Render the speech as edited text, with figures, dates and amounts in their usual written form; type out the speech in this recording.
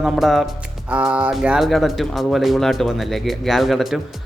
നമ്മുടെ ഗാൽഗഡറ്റും അതുപോലെ ഇവളായിട്ട് വന്നില്ലേ, ഗാൽഗഡറ്റും.